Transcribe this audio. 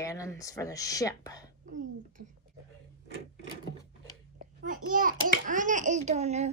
Cannons for the ship. Yeah, it's on it is donut.